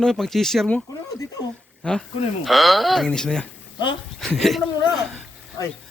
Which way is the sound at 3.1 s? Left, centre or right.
Centre.